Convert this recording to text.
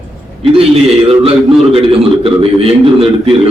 இது இல்லையே, இதில் உள்ள இன்னொரு கடிதம் இருக்கிறது, இது எங்கிருந்து எடுத்தீர்கள்?